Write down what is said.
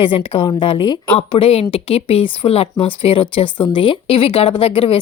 Pleasant గా ఉండాలి. అప్పుడే ఇంటికి పీస్ఫుల్ అట్మాస్ఫియర్ వచ్చేస్తుంది. ఇవి గడప దగ్గర.